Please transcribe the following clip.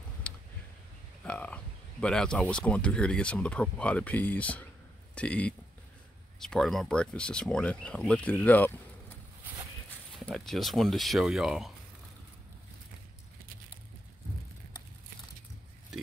But as I was going through here to get some of the purple potted peas to eat as part of my breakfast this morning, I lifted it up and I just wanted to show y'all.